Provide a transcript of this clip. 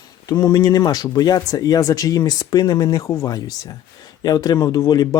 Тому мені нема що боятися, і я за чиїмись спинами не ховаюся. Я отримав доволі багато.